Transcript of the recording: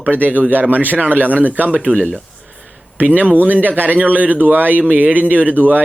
അപ്പോഴത്തേക്ക് വികാരം, മനുഷ്യനാണല്ലോ, അങ്ങനെ നിൽക്കാൻ പറ്റൂലല്ലോ. പിന്നെ 3-ന്റെ കരഞ്ഞുള്ള ഒരു ദുആയും 7-ന്റെ ഒരു ദുആ.